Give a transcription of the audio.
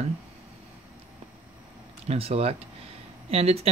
And select, and it's